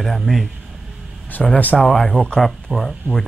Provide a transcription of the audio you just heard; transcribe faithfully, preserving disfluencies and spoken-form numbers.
Than me. So that's how I hook up uh, with.